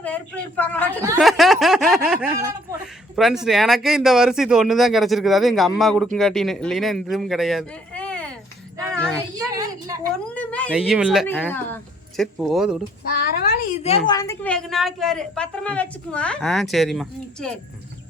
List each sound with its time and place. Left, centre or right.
0.0 s a woman's voice: centre
0.9 s a woman's voice: centre
8.9 s child singing: centre
9.6 s a sound: centre
10.3 s speech: centre
13.1 s a woman's voice: left; by 17.5 s centre